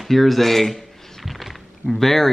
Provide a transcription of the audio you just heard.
Here's a very